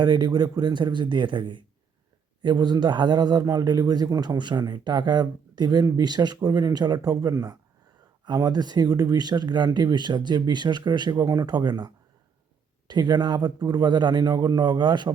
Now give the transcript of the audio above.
Ready করে courier সার্ভিসে দিয়ে থাকি। এ পর্যন্ত হাজার হাজার মাল ডেলিভারি, কোনো সমস্যা নেই। টাকা দিবেন, বিশ্বাস করবেন, ইনশাল্লাহ ঠকবেন না। আমাদের সিকিউরিটি বিশ্বাস, গ্যারান্টি বিশ্বাস। যে বিশ্বাস করে সে কখনো ঠকে না। ঠিকানা আবাদপুর বাজার, রানীনগর, নওগাঁ। সব।